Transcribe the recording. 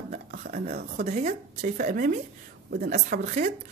أنا اخدها اهيت شايفه امامي، وبعدين اسحب الخيط.